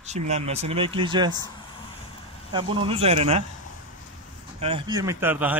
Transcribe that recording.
Çimlenmesini bekleyeceğiz. Yani bunun üzerine bir miktar daha